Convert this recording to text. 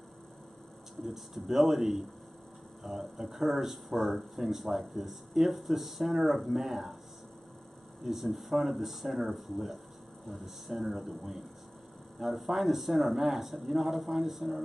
That stability occurs for things like this if the center of mass is in front of the center of lift, or the center of the wings. Now, to find the center of mass, do you know how to find the center of